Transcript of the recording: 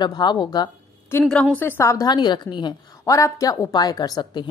प्रभाव होगा, किन ग्रहों से सावधानी रखनी है और आप क्या उपाय कर सकते हैं।